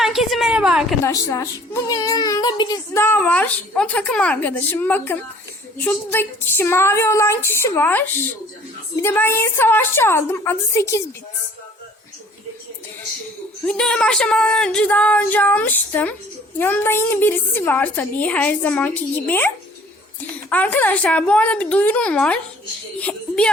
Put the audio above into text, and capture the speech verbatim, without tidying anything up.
Herkese merhaba arkadaşlar. Bugün yanımda biri daha var. O takım arkadaşım. Bakın. Şurada kişi, mavi olan kişi var. Bir de ben yeni savaşçı aldım. Adı sekiz bit. Videoya başlamadan önce daha önce almıştım. Yanında yeni birisi var tabii, her zamanki gibi. Arkadaşlar, bu arada bir duyurum var. Bir